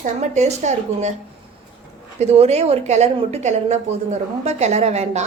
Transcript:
செம்ம டேஸ்ட்டாக இருக்குங்க. இது ஒரே ஒரு கிளறு மட்டும் கிளறுனா போதுங்க, ரொம்ப கிளற வேண்டாம்.